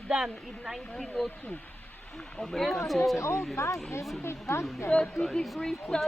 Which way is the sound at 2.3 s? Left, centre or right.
Centre.